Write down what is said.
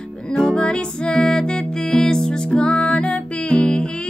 But nobody said that this was gonna be.